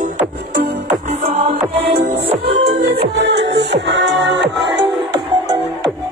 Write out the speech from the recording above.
Fall into the sunshine.